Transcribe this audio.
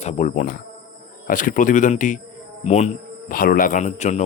বলবো না। আজকের প্রতিবেদনটি মন ভালো লাগানোর জন্য।